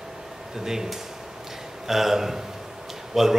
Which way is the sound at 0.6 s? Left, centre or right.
Centre.